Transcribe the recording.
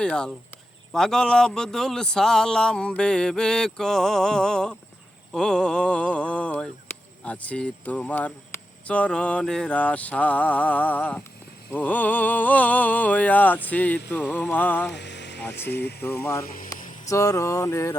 দয়াল পাগল আব্দুল সালাম বেবে ওই আছি তোমার চরণের আশা, ও আছি তোমার চরণের।